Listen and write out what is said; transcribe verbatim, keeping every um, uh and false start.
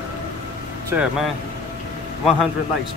Chill, man. one hundred likes.